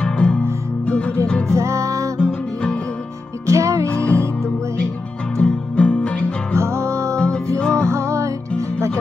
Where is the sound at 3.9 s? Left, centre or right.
Left.